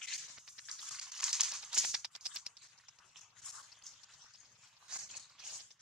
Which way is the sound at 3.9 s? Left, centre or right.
Centre.